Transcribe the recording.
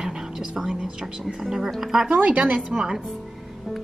I don't know, I'm just following the instructions. I've only done this once.